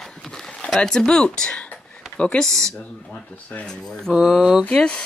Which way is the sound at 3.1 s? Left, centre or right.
Left.